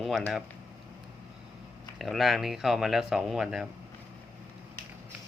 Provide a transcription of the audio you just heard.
งวดนะครับ แถวล่างนี่เข้ามาแล้ว2งวดนะครับ